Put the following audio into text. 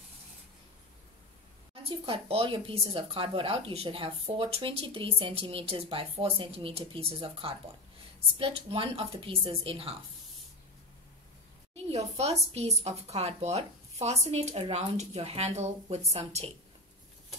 Once you've cut all your pieces of cardboard out, you should have four 23 centimeters by 4 centimeter pieces of cardboard. Split one of the pieces in half. Your first piece of cardboard, fasten it around your handle with some tape.